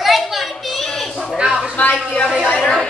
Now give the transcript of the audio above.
Mike, you have a lighter?